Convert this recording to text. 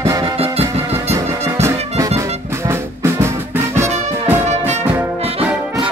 (no speech)